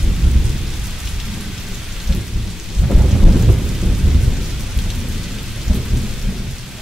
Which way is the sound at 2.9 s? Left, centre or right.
Centre.